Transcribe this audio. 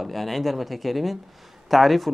Yani indel mütekellimin ta'riful.